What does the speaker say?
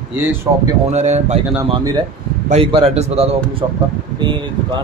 ये शॉप के ओनर हैं, भाई का नाम आमिर है। भाई एक बार एड्रेस बता दो अपनी शॉप का। अपनी दुकान।